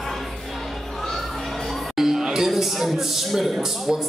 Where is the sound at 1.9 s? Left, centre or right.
Centre.